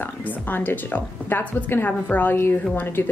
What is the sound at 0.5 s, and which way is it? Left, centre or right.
A woman's voice, left.